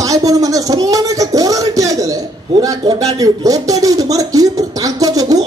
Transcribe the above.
ଭାଇ ଭଉଣୀ ମାନେ ସେମାନେ ଏକା କୋରରେ ଠିଆ ହେଇଦେଲେ। ପୁରା କଡା ଡ୍ୟୁଟି। କଡା ଡ୍ୟୁଟି ମାନେ କି ତାଙ୍କ ଯୋଗୁ।